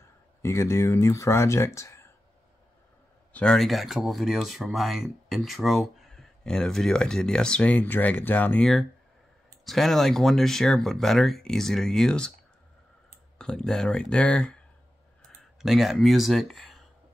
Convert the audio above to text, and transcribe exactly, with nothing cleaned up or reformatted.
You can do new project. So I already got a couple videos from my intro and a video I did yesterday. Drag it down here. It's kind of like Wondershare, but better, easy to use. Click that right there. And they got music.